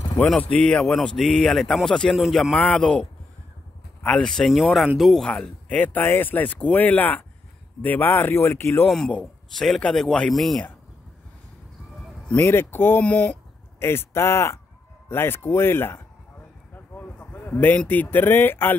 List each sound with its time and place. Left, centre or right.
0.5 s speech: centre
2.1 s speech: centre
2.5 s speech: centre
5.3 s speech: centre; by 8.9 s left
9.6 s speech: centre
12.4 s speech: left
13.0 s speech: centre
13.7 s speech: left
16.7 s a sound: left